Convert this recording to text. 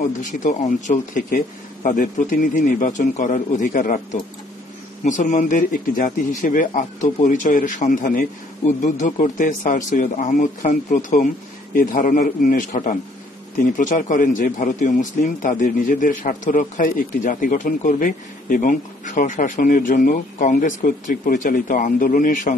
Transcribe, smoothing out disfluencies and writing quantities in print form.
অধ্যুষিত অঞ্চল থেকে তাদের প্রতিনিধি নির্বাচন করার অধিকার রাখত। মুসলমানদের একটি জাতি হিসেবে আত্মপরিচয়ের সন্ধানে উদ্বুদ্ধ করতে স্যার সৈয়দ আহমদ খান প্রথম এ ধারণার উন্মেষ ঘটান। তিনি প্রচার করেন যে ভারতীয় মুসলিম তাদের নিজেদের স্বার্থ রক্ষায় একটি জাতি গঠন করবে এবং স্বশাসনের জন্য কংগ্রেস কর্তৃক পরিচালিত আন্দোলনের।